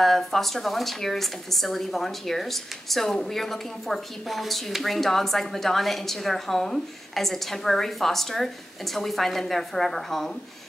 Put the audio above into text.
Foster volunteers and facility volunteers. So we are looking for people to bring dogs like Madonna into their home as a temporary foster until we find them their forever home.